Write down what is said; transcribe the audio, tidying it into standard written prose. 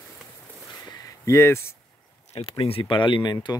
Y es el principal alimento.